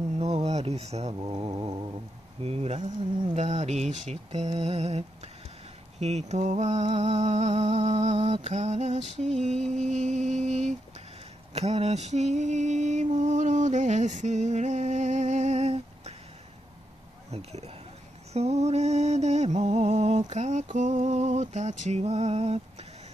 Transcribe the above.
の悪さを恨んだりして、人は悲しい悲しいものですね。 OK。それでも過去たちは。